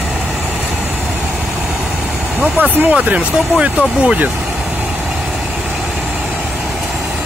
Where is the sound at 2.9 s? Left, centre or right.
Centre.